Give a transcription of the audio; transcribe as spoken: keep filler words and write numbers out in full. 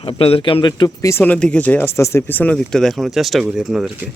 আপনাদেরকে আমরা একটু পিছনের দিকে যাই, আস্তে আস্তে পিছনের দিকটা দেখানোর চেষ্টা করি আপনাদেরকে।